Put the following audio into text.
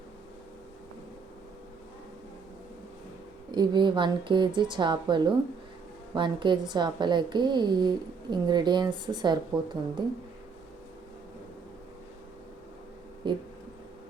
ఇవి 1 కేజీ చేపలు. 1 కేజీ చేపలకి ఈ ఇంగ్రీడియంట్స్ సరిపోతుంది.